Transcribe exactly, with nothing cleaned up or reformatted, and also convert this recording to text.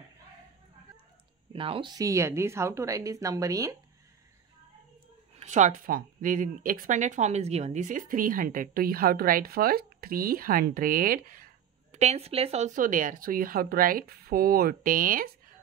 Now see here, this how to write this number in short form. The expanded form is given. This is three hundred. So you have to write first three hundred. Tens place also there. So you have to write four tens.